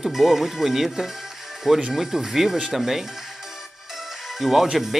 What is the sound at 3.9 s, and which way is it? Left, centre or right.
Music, centre.